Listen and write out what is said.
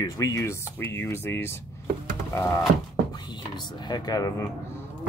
We use these. We use the heck out of them.